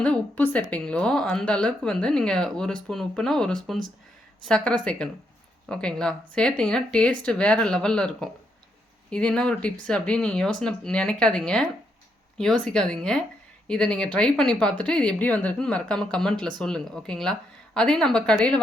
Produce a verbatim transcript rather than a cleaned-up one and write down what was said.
வந்து உப்பு சேர்ப்பீங்களோ அந்த அளவுக்கு வந்து நீங்கள் ஒரு ஸ்பூன் உப்புனா ஒரு ஸ்பூன் சர்க்கரை சேர்க்கணும். ஓகேங்களா? சேர்த்திங்கன்னா டேஸ்ட்டு வேறு லெவலில் இருக்கும். இது என்ன ஒரு டிப்ஸ் அப்படின்னு நீங்கள் யோசனை நினைக்காதீங்க, யோசிக்காதீங்க. இதை நீங்கள் ட்ரை பண்ணி பார்த்துட்டு இது எப்படி வந்திருக்குன்னு மறக்காமல் கமெண்ட்டில் சொல்லுங்கள். ஓகேங்களா? அதே நம்ம கடையில்.